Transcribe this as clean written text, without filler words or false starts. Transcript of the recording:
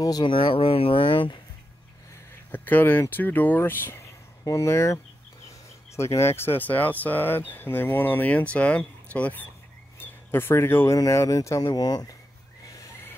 When they're out running around. I cut in two doors, one there so they can access the outside, and then one on the inside, so they're free to go in and out anytime they want.